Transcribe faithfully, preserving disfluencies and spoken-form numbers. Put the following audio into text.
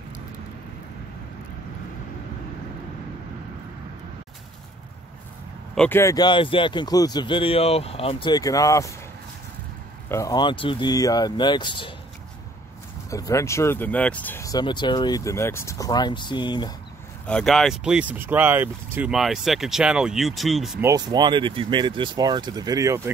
Okay, guys, that concludes the video. I'm taking off uh, on to the uh, next adventure, the next cemetery, the next crime scene. Uh, guys, please subscribe to my second channel, YouTube's Most Wanted, if you've made it this far into the video. Thank